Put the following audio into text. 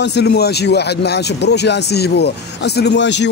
نسلموها شي واحد ما نشبروش، نسيبوها، نسلموها شي.